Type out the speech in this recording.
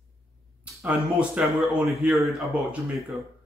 And most time we're only hearing about Jamaica.